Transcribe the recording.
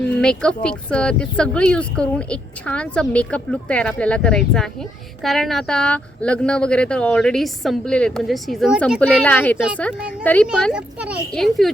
Makeup fixer ते सगळं use करून एक छानसं मेकअप लुक तयार आपल्याला करायचं आहे. कारण आता लग्न वगैरे तर ऑलरेडी संपलेले आहेत, म्हणजे सीझन संपलेला आहे तसं, तरी पण इन फ्युचर.